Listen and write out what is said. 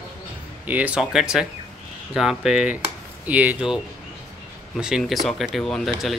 ये सॉकेट्स है जहाँ पे ये जो मशीन के सॉकेट है वो अंदर चले।